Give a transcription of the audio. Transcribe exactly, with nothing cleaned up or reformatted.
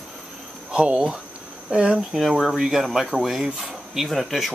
hole. And, you know, wherever you got a microwave, even a dishwasher.